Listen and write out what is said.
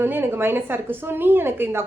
வந்து எனக்கு மைனஸாக இருக்குது. ஸோ நீ எனக்கு இந்த